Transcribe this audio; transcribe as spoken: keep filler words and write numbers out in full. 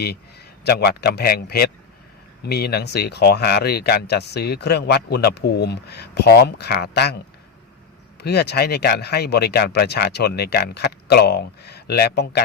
จังหวัดกำแพงเพชร มีหนังสือขอหารือการจัดซื้อเครื่องวัดอุณหภูมิ พร้อมขาตั้ง เพื่อใช้ในการให้บริการประชาชนในการคัดกรอง และป้องกัน